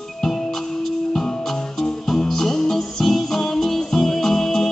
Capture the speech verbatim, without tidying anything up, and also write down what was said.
Je me suis amusée.